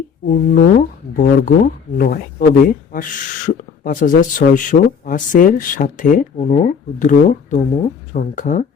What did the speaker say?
পূর্ণ বর্গ নয়, তবে 5605-এর সাথে কোনো ক্ষুদ্রতম সংখ্যা।